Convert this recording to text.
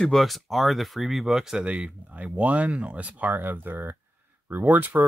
Two books are the freebie books that I won as part of their rewards program.